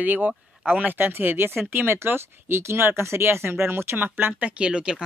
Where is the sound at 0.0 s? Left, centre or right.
Right.